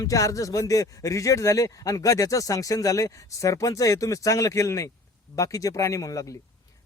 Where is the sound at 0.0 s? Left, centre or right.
Left.